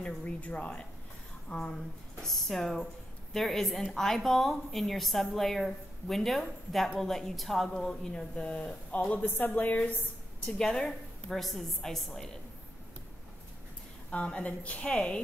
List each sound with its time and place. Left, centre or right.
0.0 s a woman's voice: left
9.1 s a woman's voice: left
10.4 s a woman's voice: centre
14.1 s a woman's voice: centre